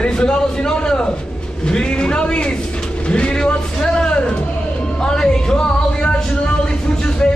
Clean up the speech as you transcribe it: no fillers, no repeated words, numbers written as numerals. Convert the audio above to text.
Is nog alles in orde? Willen jullie nog eens? Willen jullie wat sneller? Allee, ik ga al die handjes en al die voetjes bij.